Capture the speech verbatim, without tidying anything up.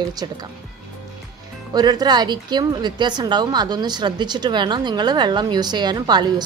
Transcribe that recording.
വേവിച്ചെടുക്കാം. ഓരോരുത്തരുടെ അരിക്കും വ്യത്യാസം ഉണ്ടാവും. അതൊന്ന് ശ്രദ്ധിച്ചിട്ട് വേണം നിങ്ങൾ വെള്ളം യൂസ് ചെയ്യാനും പാൽ യൂസ്.